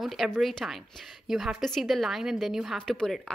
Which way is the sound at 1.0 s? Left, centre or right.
Centre.